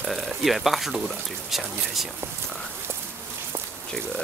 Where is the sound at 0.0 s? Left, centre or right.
Centre.